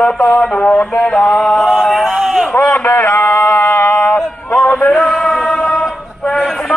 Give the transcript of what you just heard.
Pas, nous on est là, on est là, on est là.